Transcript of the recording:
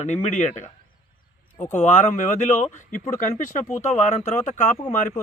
ఇమ్మీడియట్గా ఒక వారం వ్యవధిలో ఇప్పుడు కనిపించిన పూత వారం తర్వాత కాపుకు మారిపోతుంది.